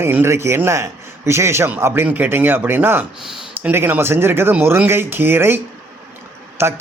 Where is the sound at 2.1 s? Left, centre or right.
Right.